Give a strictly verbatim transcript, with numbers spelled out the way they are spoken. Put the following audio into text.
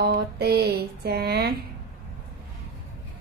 ទេចា។